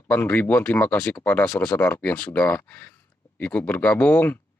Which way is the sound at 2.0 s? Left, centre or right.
Centre.